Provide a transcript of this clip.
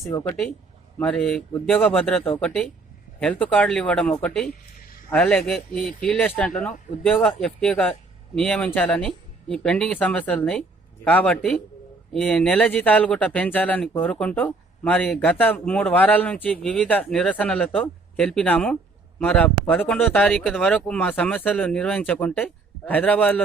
ఒకటి, మరి ఉద్యోగ భద్రత ఒకటి, హెల్త్ కార్డులు ఇవ్వడం ఒకటి, అలాగే ఈ ఫీల్డ్ అసిస్టెంట్లను ఉద్యోగ ఎఫ్టీగా నియమించాలని ఈ పెండింగ్ సమస్యలున్నాయి. కాబట్టి ఈ నెల జీతాలు కూడా పెంచాలని కోరుకుంటూ మరి గత 3 వారాల నుంచి వివిధ నిరసనలతో తెలిపినాము. మరి 11వ తారీఖు వరకు మా సమస్యలు నిర్వహించకుంటే హైదరాబాద్లో.